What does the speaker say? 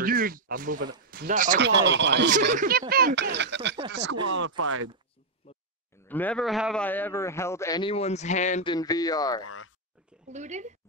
I'm moving. No, disqualified. Disqualified. Never have I ever held anyone's hand in VR. Looted?